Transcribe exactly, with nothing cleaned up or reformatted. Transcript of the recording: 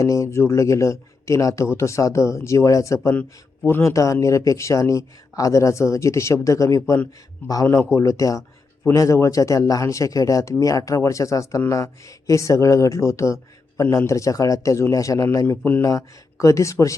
जोडलं गेलं. ते नातं होतं साधं, जिव्हाळ्याचं, पण पूर्णतः निरपेक्ष आणि आदराचं, जिथे शब्द कमी पण भावना खोल होत्या. पुण्याजवळच्या त्या लहानशा खेड्यात मी अठरा वर्षाचा असताना हे सगळं घडलं होतं. पण नंतरच्या काळात त्या जुन्या क्षणांना मी पुन्हा कधीच स्पर्श.